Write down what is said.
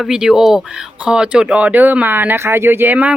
วิดีโอคอลจดออเดอร์มานะคะ เยอะแยะมาก